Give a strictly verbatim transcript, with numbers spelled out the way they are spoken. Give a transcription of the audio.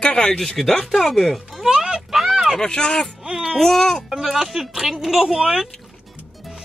Leckerer, als ich gedacht habe. Aber scharf. Wow. Haben wir was zu trinken geholt?